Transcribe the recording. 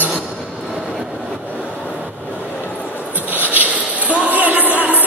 Vou realizar.